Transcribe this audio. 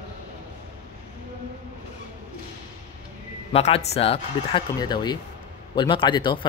مقعد سائق بتحكم يدوي، والمقعد يتوفر.